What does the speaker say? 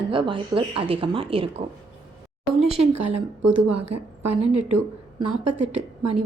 வாய்ப்புகள் அதிகமாக இருக்கும். ஓவுலேஷன் காலம் பொதுவாக 12 டு 48 மணி.